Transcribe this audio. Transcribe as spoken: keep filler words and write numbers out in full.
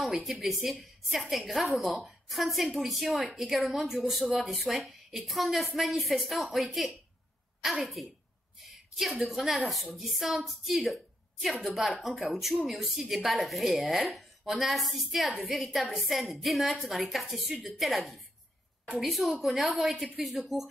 Ont été blessés, certains gravement. trente-cinq policiers ont également dû recevoir des soins et trente-neuf manifestants ont été arrêtés. Tirs de grenades assourdissantes, tirs de balles en caoutchouc, mais aussi des balles réelles. On a assisté à de véritables scènes d'émeutes dans les quartiers sud de Tel Aviv. La police reconnaît avoir été prise de court.